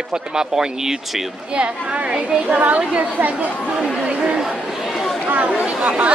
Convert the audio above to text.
Put them up on YouTube. Yeah. And Jacob, I was your second team leader.